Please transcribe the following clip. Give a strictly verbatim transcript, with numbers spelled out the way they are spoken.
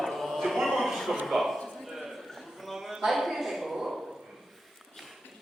이제 뭘 보여주실 겁니까? 마이크 대고.